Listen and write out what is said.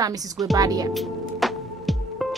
And Mrs. Guobadia.